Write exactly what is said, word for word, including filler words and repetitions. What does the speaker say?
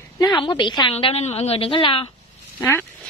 Nó không có bị khằn đâu nên mọi người đừng có lo. Đó.